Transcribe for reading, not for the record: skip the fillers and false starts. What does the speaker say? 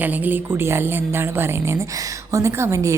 അല്ലെങ്കിൽ ഈ കുടിയാലിന് എന്താണ് പറയുന്നതെന്ന് ഒന്ന് കമൻറ്റ് ചെയ്ത്.